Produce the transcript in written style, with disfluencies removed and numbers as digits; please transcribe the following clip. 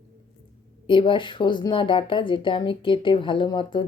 এবার সজনা ডাঁটা, যেটা আমি কেটে ভালো মতো